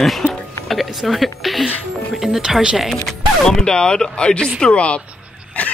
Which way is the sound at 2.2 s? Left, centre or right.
Centre.